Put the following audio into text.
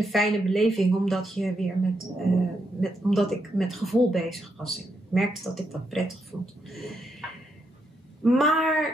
Fijne beleving, omdat je weer omdat ik met gevoel bezig was. Ik merkte dat ik dat prettig vond. Maar